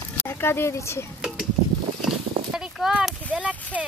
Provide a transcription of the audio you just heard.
ঢাকা দিয়ে দিচ্ছি। তাড়াতাড়ি কর, খিদে লাগছে।